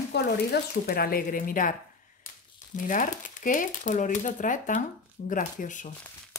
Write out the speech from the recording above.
Un colorido súper alegre, mirar. Mirar qué colorido trae tan gracioso.